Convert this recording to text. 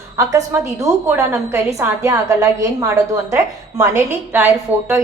ಅಕಸ್ಮಾತ್ ಇದೂ ಕೂಡ ನಮ್ಮ ಕೈಲಿ ಸಾಧ್ಯ ಆಗಲ್ಲ, ಏನು ಮಾಡೋದು ಅಂದರೆ ಮನೇಲಿ ರಾಯರ ಫೋಟೋ.